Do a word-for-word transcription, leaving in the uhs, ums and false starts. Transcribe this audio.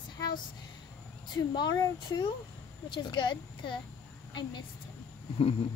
House tomorrow too, which is good because I missed him.